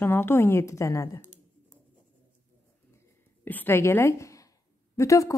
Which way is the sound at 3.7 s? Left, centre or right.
Left.